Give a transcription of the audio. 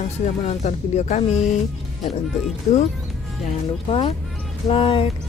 Sudah menonton video kami, dan untuk itu jangan lupa like,